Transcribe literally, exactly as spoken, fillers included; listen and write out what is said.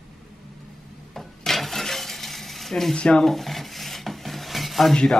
E iniziamo a girare.